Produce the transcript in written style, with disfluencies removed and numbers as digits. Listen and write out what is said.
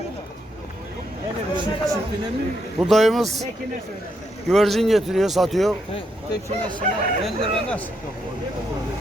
Bu dayımız güvercin getiriyor, satıyor. Tekine sana 50 lira nasıl?